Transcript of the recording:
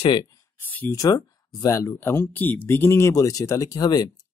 Future value, এবং কি বিগিনিংয়ে বলেছে, তাহলে কি হবে?